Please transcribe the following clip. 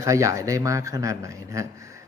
ขยายได้มากขนาดไหนนะฮะ